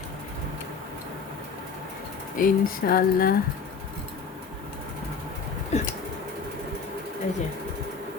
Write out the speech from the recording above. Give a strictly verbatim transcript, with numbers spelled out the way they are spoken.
ইনশাআল্লাহ। এই যে।